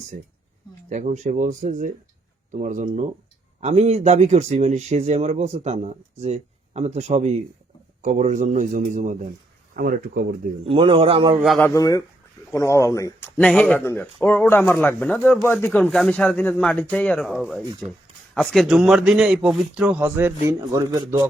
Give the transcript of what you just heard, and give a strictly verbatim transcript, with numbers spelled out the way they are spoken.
তো এখন সে বলছে যে তোমার জন্য আমি দাবি করছি, মানে সে যে আমার বলছে তা না, যে আমি তো সবই কবরের জন্যই জমি জমা দেন, আমার একটু কবর দিবেন। মনে হয় আমার জায়গা জমির কোনো অভাব নেই। না, হে- আল্লাহর দুনিয়ার। ও- ওটা আমার লাগবে না, যে বৈদ্যিক কর্মকে আমি সারাদিনের মাটি চাই আর ই চাই। আজকে জুম্মার দিনে এই পবিত্র হজের দিন গরিবের দোয়া।